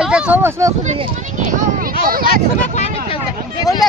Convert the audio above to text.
सुबह।